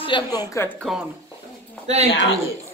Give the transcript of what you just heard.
Chef gonna cut the corner. Thank you.